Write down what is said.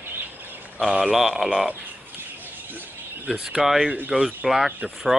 A lot, a lot. The sky goes black, the